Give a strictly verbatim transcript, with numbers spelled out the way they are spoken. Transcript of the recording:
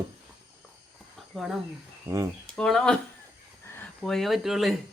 പോണം. ഉം. പോണം, പോയേ പറ്റുള്ളൂ.